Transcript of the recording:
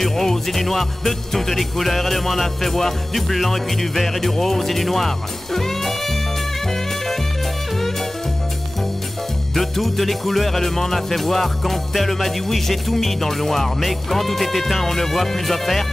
Du rose et du noir, de toutes les couleurs, elle m'en a fait voir. Du blanc et puis du vert et du rose et du noir. De toutes les couleurs, elle m'en a fait voir. Quand elle m'a dit oui, j'ai tout mis dans le noir. Mais quand tout est éteint, on ne voit plus à faire.